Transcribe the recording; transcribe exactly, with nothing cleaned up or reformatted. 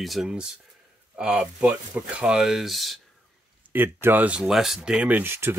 Reasons, uh, but because it does less damage to the